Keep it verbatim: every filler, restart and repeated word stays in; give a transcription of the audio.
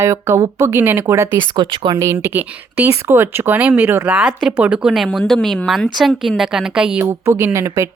ఆ యొక్క ఉప్పు గిన్నెని కూడా తీసుకొచ్చుకోండి ఇంటికి. తీసుకువచ్చుకొని మీరు రాత్రి పడుకునే ముందు మీ మంచం కింద కనుక ఈ ఉప్పు గిన్నెను పెట్టి.